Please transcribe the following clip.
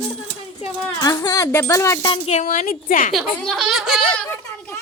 ఆహా, దెబ్బలు పట్టడానికి ఏమో అని ఇచ్చా.